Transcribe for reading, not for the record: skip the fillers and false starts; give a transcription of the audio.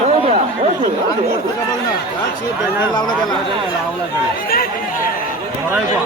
लावला त्याला. लावला.